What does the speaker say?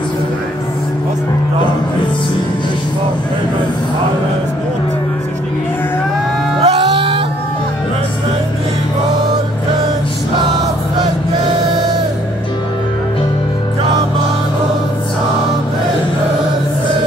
Damit sie nicht vom Himmel fallen.